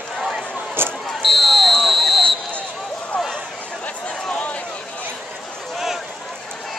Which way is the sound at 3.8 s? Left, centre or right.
Left.